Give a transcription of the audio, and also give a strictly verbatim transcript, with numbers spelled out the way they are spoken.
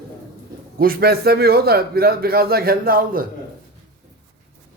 Kuş beslemiyor o da biraz bir gaza geldi aldı.